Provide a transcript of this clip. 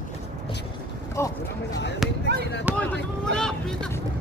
Oh! Ay! Uy, gusto mo muna!